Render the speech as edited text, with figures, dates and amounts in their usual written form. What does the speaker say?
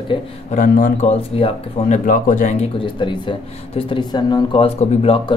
और unknown calls भी आपके फ़ोन में ब्लॉक हो जाएंगी कुछ इस तरीके से। तो इस तरीके से अननोन कॉल्स को भी ब्लॉक कर।